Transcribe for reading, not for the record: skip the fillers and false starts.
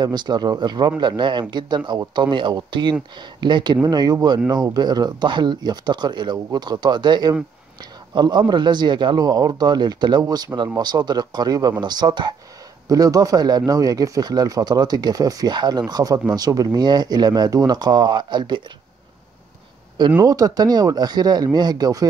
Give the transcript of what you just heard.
مثل الرمل الناعم جدا أو الطمي أو الطين، لكن من عيوبه أنه بئر ضحل يفتقر إلى وجود غطاء دائم، الأمر الذي يجعله عرضة للتلوث من المصادر القريبة من السطح، بالإضافة إلى أنه يجف خلال فترات الجفاف في حال انخفض منسوب المياه إلى ما دون قاع البئر. النقطة الثانية والأخيرة المياه الجوفية.